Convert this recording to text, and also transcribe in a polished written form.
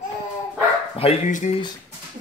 How you use these?